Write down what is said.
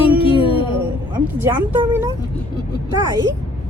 Thank you. আমি তো জানতামই না। তাই।